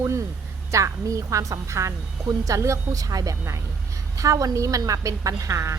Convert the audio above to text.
คุณจะมีความสัมพันธ์ คุณจะเลือกผู้ชายแบบไหน ถ้าวันนี้มันมาเป็นปัญหา